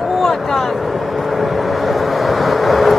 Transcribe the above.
Вот он.